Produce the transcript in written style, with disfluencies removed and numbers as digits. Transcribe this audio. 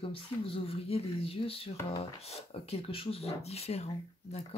Comme si vous ouvriez les yeux sur quelque chose de différent, d'accord?